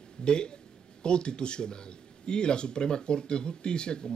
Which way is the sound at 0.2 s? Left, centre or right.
Left.